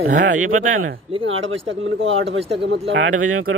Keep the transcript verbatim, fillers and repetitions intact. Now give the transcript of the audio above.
हाँ, ये पता है ना। लेकिन आठ बजे तक मैंने को आठ बजे तक मतलब आठ बजे में।